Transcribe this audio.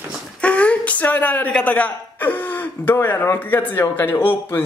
希少なやり方がどうやら6月8日にオープン。